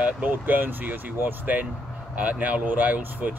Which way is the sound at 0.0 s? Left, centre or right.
Right.